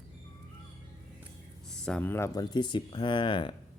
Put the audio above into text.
สำหรับวันที่ 15